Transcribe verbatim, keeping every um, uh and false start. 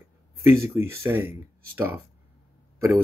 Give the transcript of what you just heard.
Physically saying stuff, but it was.